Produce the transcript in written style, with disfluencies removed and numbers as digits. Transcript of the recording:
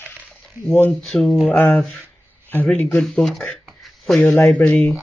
Want to have a really good book for your library.